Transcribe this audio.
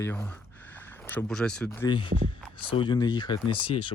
Його, щоб уже сюди сою не їхати, не сіяти, щоб